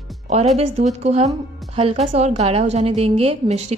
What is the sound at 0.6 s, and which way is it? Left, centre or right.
A woman's voice, right.